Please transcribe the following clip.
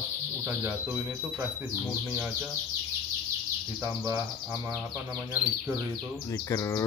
Udah jatuh ini tuh prestis murni aja, ditambah sama apa namanya niger itu. Niger.